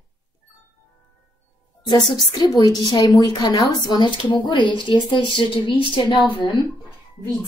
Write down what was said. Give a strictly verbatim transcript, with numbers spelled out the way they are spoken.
Zasubskrybuj dzisiaj mój kanał z dzwoneczkiem u góry, jeśli jesteś rzeczywiście nowym widzem.